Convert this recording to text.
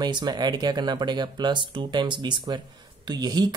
इसमें ऐड क्या करना पड़ेगा, plus 2 times b square. तो यही।